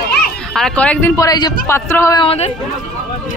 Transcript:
আর কয়েকদিন পরে এই যে পাত্র হবে আমাদের।